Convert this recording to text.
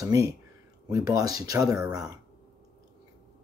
Of me. We boss each other around.